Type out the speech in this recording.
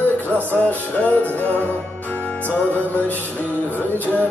Klasa średnia, co wymyśli, wyjdzie.